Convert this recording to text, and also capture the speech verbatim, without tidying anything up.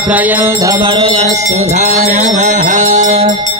प्रयन्धमरुदः सुधारवः।